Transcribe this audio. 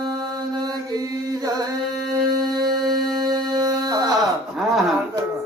की जय। हा, हा।